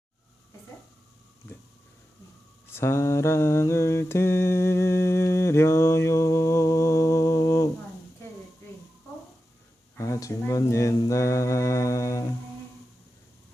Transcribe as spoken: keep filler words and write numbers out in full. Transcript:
됐어요? 네. 사랑을 드려요. One, two, three, four. 아주 먼 옛날.